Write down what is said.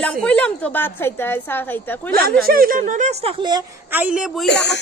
কইলাম তো ভাত খাইতা, চা খাইতা, কইলাম না। মানুষে ইলা নলেজ থাকলে আইলে বইয়া।